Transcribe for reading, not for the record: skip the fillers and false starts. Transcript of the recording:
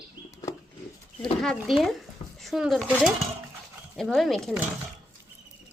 এবার হাত দিয়ে সুন্দর করে এভাবে মেখে নেব।